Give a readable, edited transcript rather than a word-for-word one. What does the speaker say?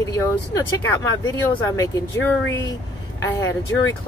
Videos, you know, check out my videos. I'm making jewelry. I had a jewelry